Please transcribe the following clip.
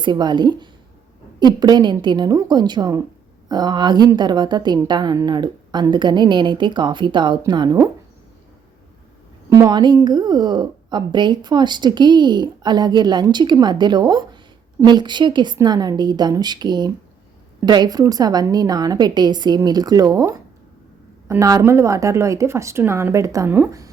ఇవ్వాలి. ఇప్పుడే నేను తినను, కొంచెం ఆగిన తర్వాత తింటానన్నాడు. అందుకని నేనైతే కాఫీ తాగుతున్నాను. మార్నింగ్ బ్రేక్ఫాస్ట్కి అలాగే లంచ్కి మధ్యలో మిల్క్ షేక్ ఇస్తున్నానండి ధనుష్కి. డ్రై ఫ్రూట్స్ అవన్నీ నానబెట్టేసి మిల్క్లో, నార్మల్ వాటర్లో అయితే ఫస్ట్ నానబెడతాను.